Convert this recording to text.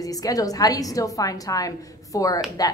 Schedules. How do you still find time for that